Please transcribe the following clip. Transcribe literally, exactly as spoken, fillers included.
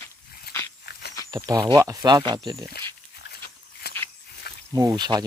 တဘာဝအစားအစာဖြစ်တဲ့မှိုရှာ။